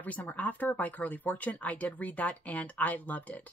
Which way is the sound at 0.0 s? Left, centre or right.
Left.